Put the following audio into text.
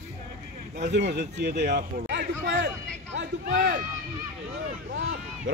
Lasă-mă să ție de acolo. Hai după el! Hai după el! Bravo!